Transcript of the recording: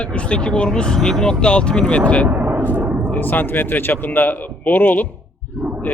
Üstteki borumuz 7.6 mm santimetre çapında boru olup.